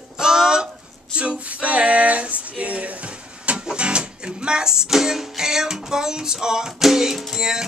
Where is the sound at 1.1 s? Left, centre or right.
Right.